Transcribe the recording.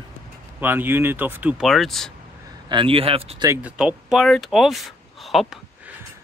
One unit of two parts, and you have to take the top part off, hop.